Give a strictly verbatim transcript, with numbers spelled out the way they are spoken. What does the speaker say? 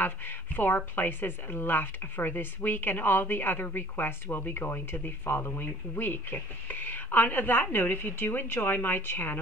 Four places left for this week, and all the other requests will be going to the following week. On that note, if you do enjoy my channel,